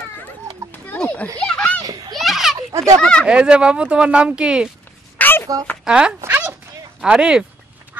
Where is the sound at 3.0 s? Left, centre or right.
Centre.